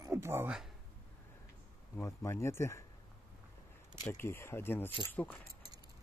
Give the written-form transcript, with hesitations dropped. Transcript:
Упала. Вот монеты. Таких 11 штук.